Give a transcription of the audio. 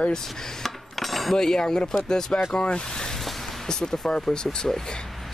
But yeah, I'm gonna put this back on. This is what the fireplace looks like.